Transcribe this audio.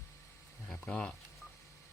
นะครับก็